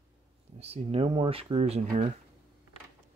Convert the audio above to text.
I see no more screws in here.